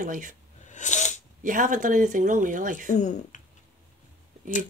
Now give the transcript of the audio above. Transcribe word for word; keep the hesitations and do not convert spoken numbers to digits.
Life. You haven't done anything wrong in your life. Mm. You